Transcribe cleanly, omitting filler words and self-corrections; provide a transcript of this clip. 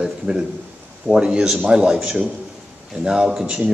I've committed 40 years of my life to, and now continue.